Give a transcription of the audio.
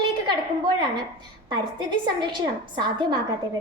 കടക്കുമ്പോഴാണ് പരിസ്ഥിതി സംരക്ഷണം സാധ്യമാകാതെ വരുന്നത്.